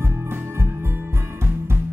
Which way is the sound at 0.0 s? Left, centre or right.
Right.